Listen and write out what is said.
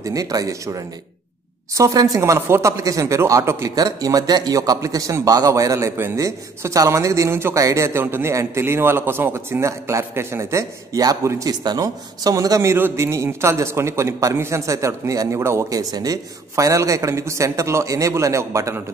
దీన్ని ట్రై చేసి చూడండి. సో ఫ్రెండ్స్, ఇంకా మన ఫోర్త్ అప్లికేషన్ పేరు ఆటో క్లిక్కర్. ఈ మధ్య ఈ యొక్క అప్లికేషన్ బాగా వైరల్ అయిపోయింది. సో చాలా మందికి దీని గురించి ఒక ఐడియా అయితే ఉంటుంది. అండ్ తెలియని వాళ్ళ కోసం ఒక చిన్న క్లారిఫికేషన్ అయితే ఈ యాప్ గురించి ఇస్తాను. సో ముందుగా మీరు దీన్ని ఇన్స్టాల్ చేసుకోండి. కొన్ని పర్మిషన్స్ అయితే అడుగుతుంది, అన్ని కూడా ఓకే చేసేయండి. ఫైనల్ గా ఇక్కడ మీకు సెంటర్ లో ఎనేబుల్ అనే ఒక బటన్ ఉంటుంది.